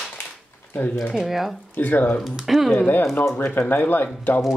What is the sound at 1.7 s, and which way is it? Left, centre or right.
Speech, left.